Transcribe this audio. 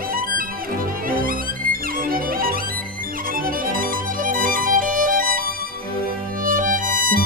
(no speech)